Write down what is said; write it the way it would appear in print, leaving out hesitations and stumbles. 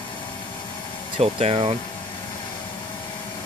Tilt down.